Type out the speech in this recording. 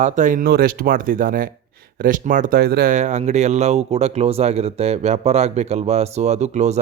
ಆತ ಇನ್ನೂ ರೆಸ್ಟ್ ಮಾಡ್ತಿದ್ದಾನೆ. ರೆಸ್ಟ್ ಮಾಡ್ತಾ ಇದ್ದರೆ ಅಂಗಡಿ ಎಲ್ಲವೂ ಕೂಡ ಕ್ಲೋಸ್ ಆಗಿರುತ್ತೆ. ವ್ಯಾಪಾರ ಆಗಬೇಕಲ್ವಾ, ಸೊ ಅದು ಕ್ಲೋಸ್.